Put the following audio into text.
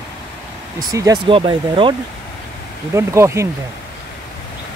You see, just go by the road. You don't go in there.